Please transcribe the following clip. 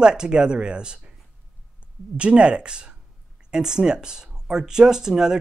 That together is genetics and SNPs are just another